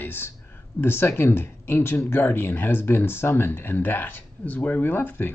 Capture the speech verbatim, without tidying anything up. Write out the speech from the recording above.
The second ancient guardian has been summoned, and that is where we left things.